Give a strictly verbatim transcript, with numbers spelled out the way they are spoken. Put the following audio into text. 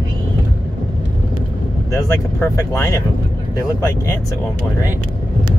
There's like a perfect line of them. They look like ants at one point, right?